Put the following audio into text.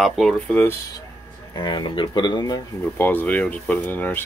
Toploader for this, and I'm gonna put it in there. I'm gonna pause the video, just put it in there, see